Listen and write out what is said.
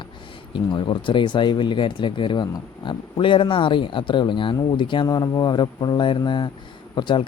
ഇങ്ങോട്ട് കുറച്ച് റേസായി വലിയ കാര്യത്തിലേക്ക് കയറി വന്നു. പുള്ളിക്കാരൻ നാറി, അത്രയേ ഉള്ളൂ. ഞാൻ ഊതിക്കാന്ന് പറഞ്ഞപ്പോൾ അവരൊപ്പമുള്ളായിരുന്ന കുറച്ച് ആൾക്കാർ.